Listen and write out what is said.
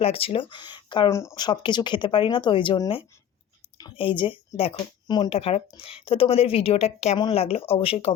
লাগছিলো, কারণ সব কিছু খেতে পারি না তো ওই জন্যে। এই যে দেখো মনটা খারাপ। তো তোমাদের ভিডিওটা কেমন লাগলো অবশ্যই।